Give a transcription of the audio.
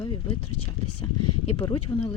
Витрачатися. І беруть вони.